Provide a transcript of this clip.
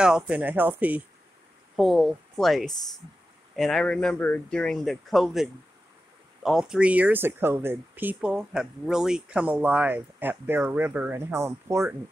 In a healthy, whole place. And I remember during the COVID, all 3 years of COVID, people have really come alive at Bear River and how important.